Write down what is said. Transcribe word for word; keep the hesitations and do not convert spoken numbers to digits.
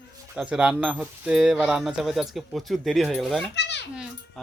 আজকে রান্না হতে বা রান্না চাপাতে আজকে প্রচুর দেরি হয়ে গেল, তাই না? হুম।